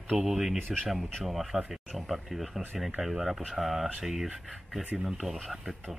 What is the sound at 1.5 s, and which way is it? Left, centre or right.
Speech, right.